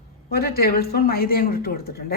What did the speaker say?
1 table spoon മൈദയും കൂടി ഇട്ട് കൊടുത്തിട്ടുണ്ട്.